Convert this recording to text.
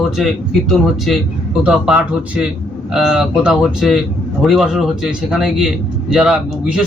হচ্ছে কীর্তন হচ্ছে, কোথাও পাঠ হচ্ছে, কোথাও হচ্ছে হরিবাসর হচ্ছে, সেখানে গিয়ে যারা বিশেষ।